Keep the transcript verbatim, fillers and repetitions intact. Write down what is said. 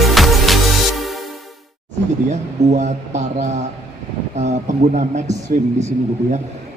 Gitu ya buat para uh, pengguna Maxstream di sini gitu ya.